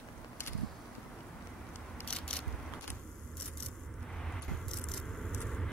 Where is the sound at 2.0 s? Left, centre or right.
Left.